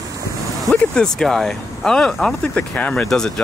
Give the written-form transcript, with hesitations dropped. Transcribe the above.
Look at this guy. I don't think the camera does it justice.